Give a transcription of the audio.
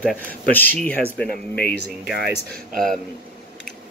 That. But she has been amazing, guys.